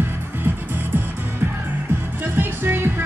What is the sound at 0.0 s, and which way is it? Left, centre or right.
Music, right.